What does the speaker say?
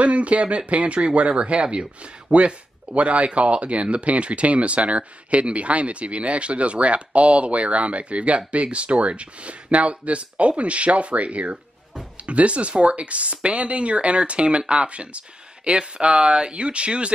Linen cabinet, pantry, whatever have you, with what I call, again, the Pantrytainment Center hidden behind the TV, and it actually does wrap all the way around back there. You've got big storage. Now, this open shelf right here, this is for expanding your entertainment options. If you choose to